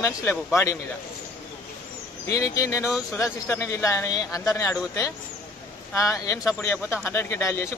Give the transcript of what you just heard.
Moments లేవు body మీద. దీనికి నేను సుధా సిస్టర్ని వీళ్ళని అందరినీ అడిగితే ఏం సపోర్ట్ చేయకపోతే 100కి డయల్ చేసి.